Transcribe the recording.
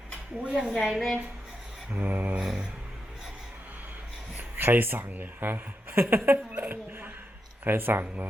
อู้อย่างใหญ่เลย ใครสั่งเนี่ยฮะ อะไรอย่างวะ ใครสั่งมา